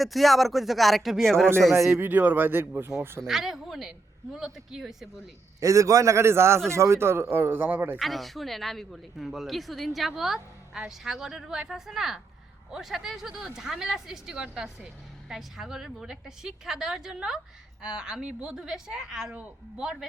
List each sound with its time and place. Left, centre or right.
0.0 s a man's voice: centre
1.9 s speech: right
3.2 s a man's voice: centre
5.5 s a man's voice: right
7.9 s a man's voice: centre
19.3 s speech: right
19.8 s a woman's voice: centre